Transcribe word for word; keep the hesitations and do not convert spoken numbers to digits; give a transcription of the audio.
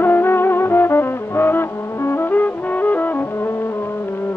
(no speech)